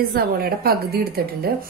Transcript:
സവോളയുടെ പകുതി എടുത്തിട്ടുണ്ട്.